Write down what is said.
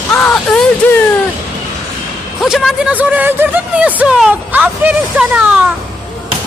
Aa, öldü. Kocaman dinozoru öldürdün mü Yusuf? Aferin sana.